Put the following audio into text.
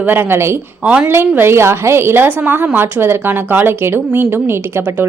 விவரங்களை ஆன்லைன் வழியாக இலவசமாக மாற்றுவதற்கான காலக்கெடு மீண்டும் நீட்டிக்கப்பட்டுள்ளது.